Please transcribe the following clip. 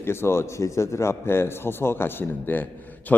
께서 제자들 앞에 서서 가시는데.